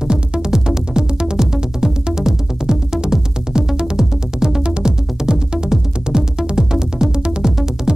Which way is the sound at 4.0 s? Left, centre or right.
Centre.